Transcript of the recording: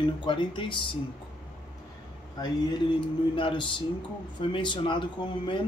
No 45. Aí ele, no Hinário 5, foi mencionado como